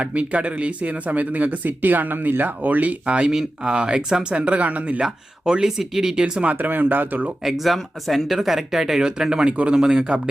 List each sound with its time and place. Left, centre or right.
0.0 s speech: right
3.1 s speech: right
4.4 s speech: right
5.0 s speech: centre
6.6 s speech: right
7.4 s speech: centre
9.5 s speech: right
9.7 s speech: centre